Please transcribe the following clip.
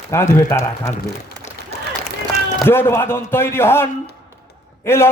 কাঁদবে তারা, কাঁদবে। জোট বাঁধন তৈরি হন। এ।